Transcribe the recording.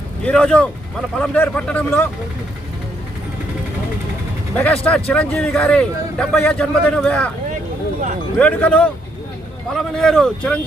ఈరోజు మన పలమనేరు పట్టణంలో మెగాస్టార్ చిరంజీవి గారి 70వ జన్మదిన వేడుకలు పలమనేరు చిరంజీవి.